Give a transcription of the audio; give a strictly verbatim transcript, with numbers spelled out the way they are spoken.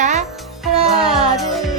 하나, 둘.